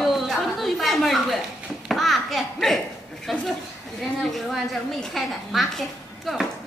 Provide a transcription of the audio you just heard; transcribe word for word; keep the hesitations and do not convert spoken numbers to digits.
呦，我都一块买一块。妈给。没，今天喂完这没开开，妈给。走。